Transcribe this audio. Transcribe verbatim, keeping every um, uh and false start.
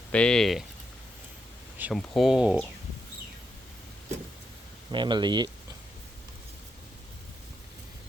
เป้ ชมพู่ แม่มะลิ